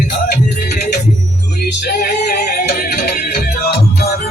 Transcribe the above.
হায় রে, তুই সে আমার।